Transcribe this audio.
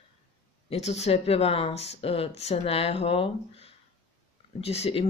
Něco, co je pro vás cenného, že si i